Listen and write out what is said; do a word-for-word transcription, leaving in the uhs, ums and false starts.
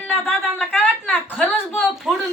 दादांना काय वाटणार, खरंच ब- फोडून.